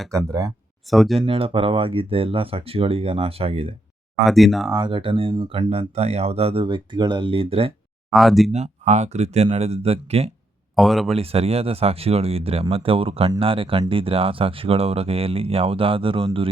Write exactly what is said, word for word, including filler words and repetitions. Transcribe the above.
ಯಾಕಂದರೆ ಸೌಜನ್ಯಳ ಪರವಾಗಿದ್ದ ಎಲ್ಲ ಸಾಕ್ಷಿಗಳು ಈಗ ನಾಶ ಆಗಿದೆ. ಆ ದಿನ ಆ ಘಟನೆಯನ್ನು ಕಂಡಂಥ ಯಾವುದಾದ್ರೂ ವ್ಯಕ್ತಿಗಳಲ್ಲಿದ್ದರೆ, ಆ ದಿನ ಆ ಕೃತ್ಯ ನಡೆದದ್ದಕ್ಕೆ ಅವರ ಬಳಿ ಸರಿಯಾದ ಸಾಕ್ಷಿಗಳು ಇದ್ದರೆ ಮತ್ತು ಅವರು ಕಣ್ಣಾರೆ ಕಂಡಿದ್ದರೆ, ಆ ಸಾಕ್ಷಿಗಳು ಅವರ ಕೈಯಲ್ಲಿ ಯಾವುದಾದರೂ ಒಂದು.